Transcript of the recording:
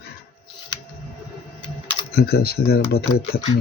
Arkadaşlar galiba batarya takmış.